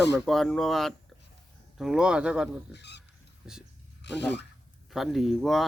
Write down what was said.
มไว้ก่อนว่าต้องรอซะก่อน มันสิฝันดีบ่